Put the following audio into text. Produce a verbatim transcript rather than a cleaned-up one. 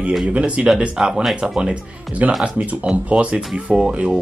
Here you're gonna see that this app, when I tap on it, it's gonna ask me to unpause it before it will.